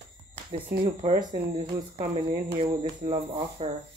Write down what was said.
This new person who's coming in here with this love offer.